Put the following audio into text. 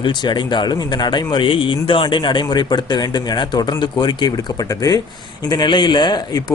மகிழ்ச்சி அடைந்தாலும் இந்த நடைமுறையை இந்த ஆண்டே நடைமுறைப்படுத்த வேண்டும் என தொடர்ந்து கோரிக்கை விடுக்கப்பட்டது. இந்த நிலையில இப்போ